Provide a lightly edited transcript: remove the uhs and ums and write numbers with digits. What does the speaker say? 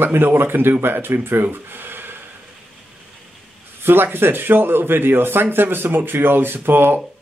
Let me know what I can do better to improve. So like I said, short little video. Thanks ever so much for all your support.